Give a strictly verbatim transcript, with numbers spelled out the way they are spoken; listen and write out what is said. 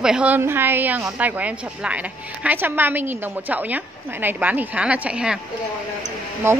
Phải hơn hai ngón tay của em chập lại này. hai trăm ba mươi nghìn đồng một chậu nhá. Loại này bán thì khá là chạy hàng. Màu.